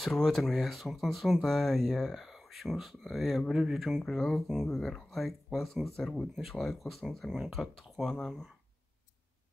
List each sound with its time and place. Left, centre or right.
0.0 s speech: centre